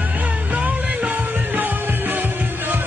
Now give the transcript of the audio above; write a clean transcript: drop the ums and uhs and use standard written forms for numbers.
Lonely, lonely, lonely, lonely.